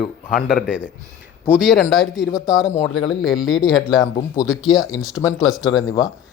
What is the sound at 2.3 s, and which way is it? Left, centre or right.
Speech, centre.